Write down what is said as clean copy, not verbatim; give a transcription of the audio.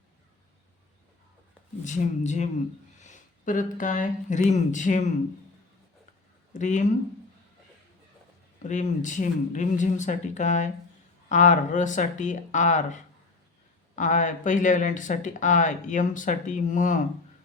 झिम झिम. परत काय? रिम झिम, रिम रिम झिम. रिम झिमसाठी काय? आर. रसाठी आर, I पहिल्या वेलांटीसाठी आय, यमसाठी म.